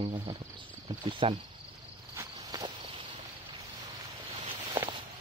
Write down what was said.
มันสิสั่น